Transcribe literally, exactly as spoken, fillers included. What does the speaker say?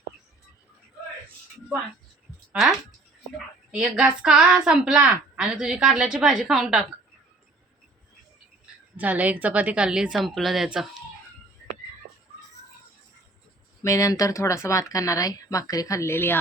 हा, एक घास खा, संपला. आणि तुझी कारल्याची भाजी खाऊन टाक. झालं, एक चपाती खाल्ली, संपलं त्याचं. मी नंतर थोडासा भात खाणार आहे, भाकरी खाल्लेली.